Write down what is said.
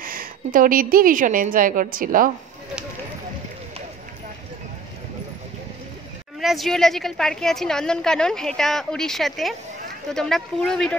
তো ঋদ্ধি ভীষণ এনজয় করছিল। আমরা জিওলজিক্যাল পার্কে আছি, নন্দনকানন, এটা উড়িষ্যাতে। তো তোমরা পুরো ভিডিও।